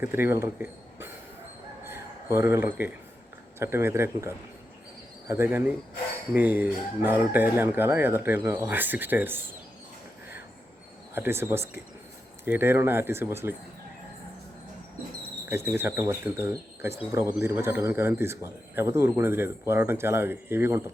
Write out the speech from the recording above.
Three వీలర్కి, four వీలర్కి చట్టం వ్యతిరేకం కాదు. అదే కానీ మీ 4 టైర్లు వెనకాల ఎదరు టైర్లు 6 టైర్స్ ఆర్టీసీ బస్కి ఏ టైర్ ఉన్నా ఆర్టీసీ బస్సులకి ఖచ్చితంగా చట్టం వర్తించదు. ఖచ్చితంగా ప్రభుత్వం దీనిపై చట్టం కదని తీసుకోవాలి. లేకపోతే ఊరుకునేది లేదు. పోరాటం చాలా హెవీగా ఉంటుంది.